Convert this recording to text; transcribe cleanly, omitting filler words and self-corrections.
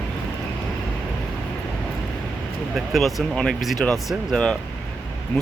দেখতে পাচ্ছেন অনেক ভিজিটর আছে যারা।